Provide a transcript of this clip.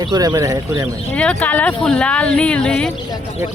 অ্যাকোয়ারিয়ামের, অ্যাকোয়ারিয়ামে। এই যে কালারফুল, লাল, নীল।